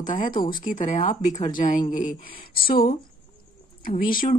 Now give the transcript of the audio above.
होता है तो उसकी तरह आप बिखर जाएंगे। So we should